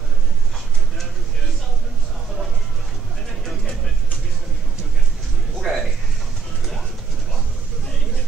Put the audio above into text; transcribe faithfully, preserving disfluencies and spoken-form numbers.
Okei.